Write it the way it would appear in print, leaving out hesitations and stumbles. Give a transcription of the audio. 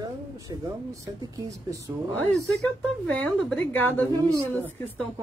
Chegamos 115 pessoas. Olha, isso que eu tô vendo. Obrigada, viu, meninas que estão